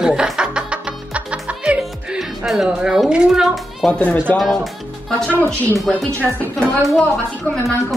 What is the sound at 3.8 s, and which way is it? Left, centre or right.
Speech, centre.